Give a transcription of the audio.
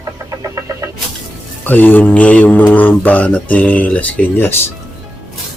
Ayun nga yung mga banat ni Lascañas.